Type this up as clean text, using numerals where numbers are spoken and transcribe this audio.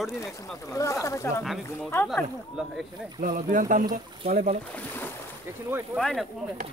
छोडिदिनु एकछिन नचलाउनु, हामी घुमाउँछौँ। ल ल एकछिन है। ल ल दुईजना तान्नु त पालै पालो। एकछिन वेट। भएन, घुम्यो।